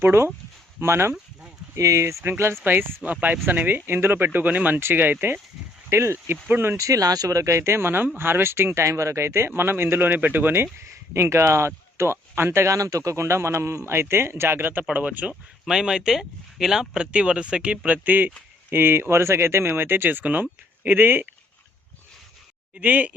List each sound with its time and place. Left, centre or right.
0.0 s speech: right
1.7 s speech: right
2.6 s speech: right
5.9 s speech: right
6.3 s speech: right
6.7 s speech: right
11.1 s speech: right
12.7 s speech: right
15.6 s speech: centre; by 21.2 s right
22.8 s speech: right